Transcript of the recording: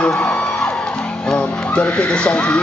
Dedicate this song to you.